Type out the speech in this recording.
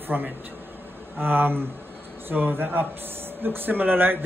from it. So the apps look similar like